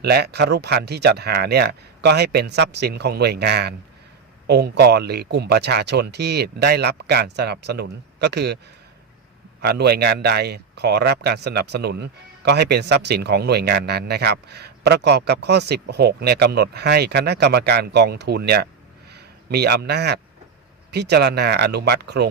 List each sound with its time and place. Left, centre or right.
0.0 s speech: right
9.6 s speech: right